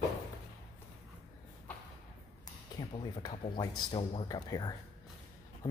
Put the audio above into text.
Can't believe a couple lights still work up here.